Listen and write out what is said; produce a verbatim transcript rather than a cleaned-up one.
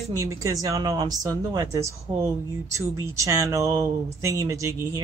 Me because y'all know I'm still new at this whole YouTube channel thingy-majiggy here.